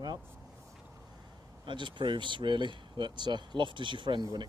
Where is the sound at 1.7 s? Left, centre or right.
Right.